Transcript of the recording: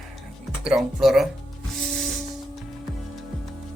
Ground floor o.